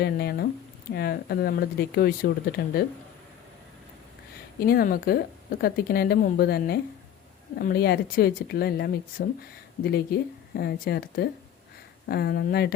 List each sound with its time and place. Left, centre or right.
0.0 s speech: left
4.6 s speech: left